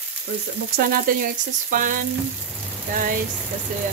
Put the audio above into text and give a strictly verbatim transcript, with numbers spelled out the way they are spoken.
Buksan natin yung exhaust fan, guys, kasi.